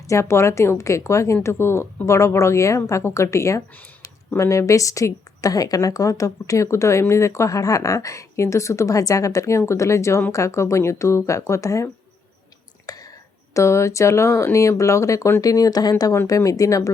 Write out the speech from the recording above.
ᱡᱟᱦᱟᱸ ᱯᱚᱨᱮ ᱛᱤᱧ ᱩᱵ ᱠᱮᱫ ᱠᱚᱣᱟ, ᱠᱤᱱᱛᱩ ᱠᱚ ᱵᱚᱲᱚ ᱵᱚᱲᱚ ᱜᱮᱭᱟ, ᱵᱟᱠᱚ ᱠᱟᱹᱴᱤᱡᱼᱟ, ᱢᱟᱱᱮ ᱵᱮᱥ ᱴᱷᱤᱠ ᱛᱟᱦᱮᱸ ᱠᱟᱱᱟ ᱠᱚ᱾ ᱛᱚ ᱯᱩᱴᱷᱤ ᱦᱟᱹᱠᱩ ᱫᱚ ᱮᱢᱱᱤ ᱛᱮᱠᱚ ᱦᱟᱲᱦᱟᱫᱼᱟ, ᱠᱤᱱᱛᱩ ᱥᱩᱫᱷᱩ ᱵᱷᱟᱡᱟ ᱠᱟᱛᱮᱫ ᱜᱮ ᱩᱱᱠᱩ ᱫᱚᱞᱮ ᱡᱚᱢ ᱠᱟᱜ ᱠᱚᱣᱟ, ᱵᱟᱹᱧ ᱩᱛᱩ ᱟᱠᱟᱫ ᱠᱚ ᱛᱟᱦᱮᱸᱫ᱾ ᱛᱚ ᱪᱚᱞᱚ ᱱᱤᱭᱟᱹ ᱵᱞᱚᱜ ᱨᱮ ᱠᱚᱱᱴᱤᱱᱤᱭᱩ ᱛᱟᱦᱮᱱ ᱛᱟᱵᱚᱱ ᱯᱮ, ᱢᱤᱫ ᱫᱤᱱᱟᱜ᱾